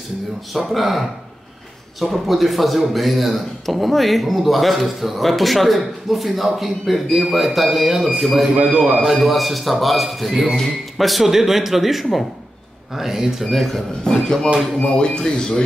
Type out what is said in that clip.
Entendeu? Só pra poder fazer o bem, né? Então vamos aí. Vamos doar a cesta. Vai puxar. No final, quem perder vai estar ganhando, porque vai doar a cesta básica, entendeu? Sim, sim. Mas seu dedo entra ali, Chubão? Ah, entra, né, cara? Isso aqui é uma 838.